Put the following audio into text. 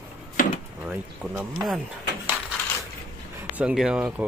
Aray ko naman. So, ang ginawa ko,